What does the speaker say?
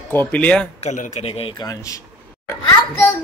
Copy लिया, colour करेगा एकांश।